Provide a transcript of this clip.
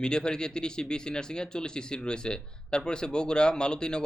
মিডওয়াইফারিতে 30টি, BSc নার্সিংয়ে 40টি seat রয়েছে। তারপর হচ্ছে বগুড়া মালতীনগর।